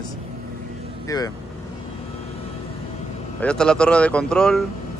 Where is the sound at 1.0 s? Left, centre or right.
Centre.